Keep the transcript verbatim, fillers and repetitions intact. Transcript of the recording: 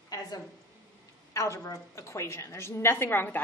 as an algebra equation. There's nothing wrong with that.